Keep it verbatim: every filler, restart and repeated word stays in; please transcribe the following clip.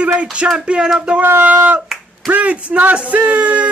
Heavyweight champion of the world, Prince Naseem.